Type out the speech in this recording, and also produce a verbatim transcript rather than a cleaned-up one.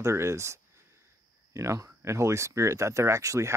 Is, you know, and Holy Spirit, that they're actually